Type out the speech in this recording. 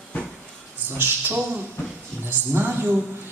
За що, не знаю.